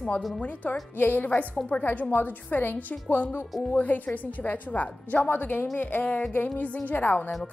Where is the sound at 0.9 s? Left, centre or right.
Left.